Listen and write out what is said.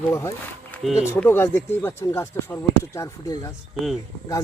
হয়। এটা ছোট গাছ, দেখতেই পাচ্ছেন গাছটা সর্বোচ্চ 4 ফুটের গাছ। গাছ।